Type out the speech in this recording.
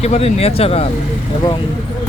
একেবারে ন্যাচারাল এবং।